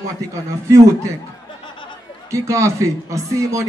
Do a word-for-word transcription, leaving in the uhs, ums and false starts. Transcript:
Matic and a few tech. Kick off it, I see money.